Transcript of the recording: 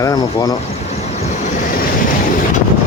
நம்ம போகணும்.